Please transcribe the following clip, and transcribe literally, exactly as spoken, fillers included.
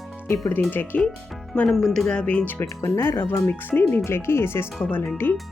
ఇప్పుడు దీంట్లోకి మనం ముందుగా వేయించి పెట్టుకున్న రవ్వ మిక్స్ని దీంట్లోకి వేసేసుకోవాలండి.